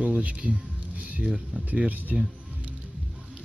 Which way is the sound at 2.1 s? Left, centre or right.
Right.